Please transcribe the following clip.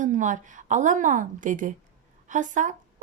Var, alamam dedi. Hasan.